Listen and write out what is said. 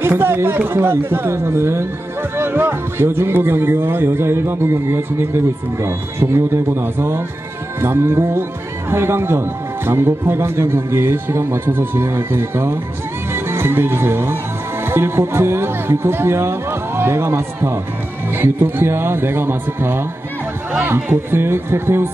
현재 1코트와 2코트에서는 여중부 경기와 여자 일반부 경기가 진행되고 있습니다. 종료되고 나서 남고 8강전 경기 시간 맞춰서 진행할 테니까 준비해주세요. 1코트 유토피아 내가 마스타, 유토피아 내가 마스타, 2코트 케페우스.